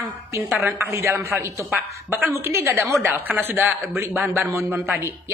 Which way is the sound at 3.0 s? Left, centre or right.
Right.